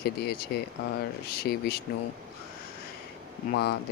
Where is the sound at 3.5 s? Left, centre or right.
Left.